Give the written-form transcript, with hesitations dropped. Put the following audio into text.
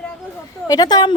এটা তো।